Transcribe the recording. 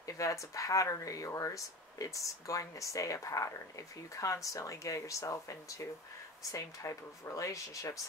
If that's a pattern of yours, it's going to stay a pattern. If you constantly get yourself into the same type of relationships.